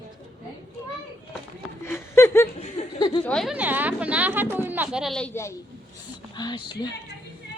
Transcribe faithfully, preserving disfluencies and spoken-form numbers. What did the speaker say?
જોયું ને, આપણને આ હાટું એમના ઘરે લઈ જાય. હાશ લે.